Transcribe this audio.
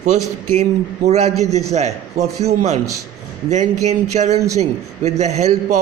First came Morarji Desai for a few months. Then came Charan Singh with the help